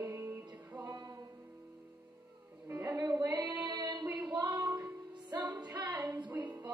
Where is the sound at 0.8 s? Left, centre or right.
Right.